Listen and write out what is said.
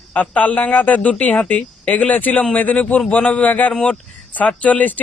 আর তালডাঙ্গাতে 2টি হাতি। এগুলো ছিল মেদিনীপুর বন বিভাগের মোট 47টি।